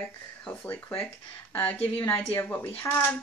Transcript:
Hopefully quick, give you an idea of what we have.